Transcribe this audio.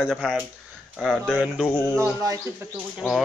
จะพา เดินดู ลอยขึ้นประตู อ๋อ